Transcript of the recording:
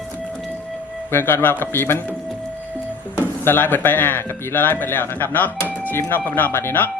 เบิ่งก่อนว่ากะปิมัน ละลายเบิดไปกะปิละลายเบิดแล้วนะครับเนาะชิมเนาะพ่อพี่น้องบัดนี้เนาะ